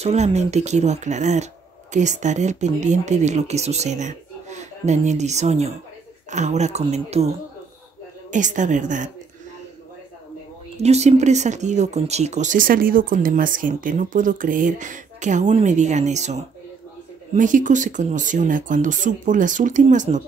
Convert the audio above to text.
Solamente quiero aclarar que estaré al pendiente de lo que suceda. Daniel Bisogno ahora comentó esta verdad. Yo siempre he salido con chicos, he salido con demás gente, no puedo creer que aún me digan eso. México se conmociona cuando supo las últimas noticias.